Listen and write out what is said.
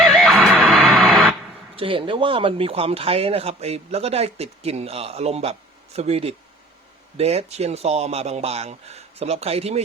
จะเห็นได้ว่ามันมีความ tight นะครับไอ้แล้วก็ได้ติดกลิ่นอารมณ์แบบ Swedish death chainsaw มาบางๆสำหรับใครที่ไม่